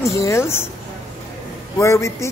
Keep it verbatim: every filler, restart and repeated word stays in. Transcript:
Hills, where we pick.